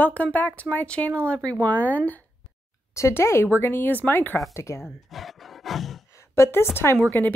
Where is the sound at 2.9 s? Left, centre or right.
Left.